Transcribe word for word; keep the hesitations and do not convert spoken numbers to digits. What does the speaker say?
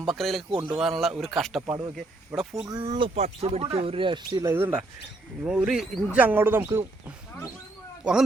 അമ്പക്കരയിലേക്ക് കൊണ്ടുപോകാനുള്ള ഒരു കഷ്ടപ്പാട് നോക്കിയാൽ ഇവിടെ ഫുള്ള് പച്ച പിടിച്ച് ഒരു രക്ഷയില്ല. ഇതുണ്ടാ, ഒരു ഇഞ്ച് അങ്ങോട്ട് നമുക്ക് അങ്ങ്.